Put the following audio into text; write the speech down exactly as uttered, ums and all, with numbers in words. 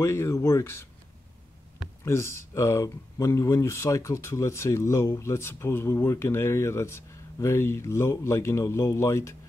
Way it works is uh, when you, when you cycle to, let's say, low, let's suppose we work in an area that's very low, like, you know, low light.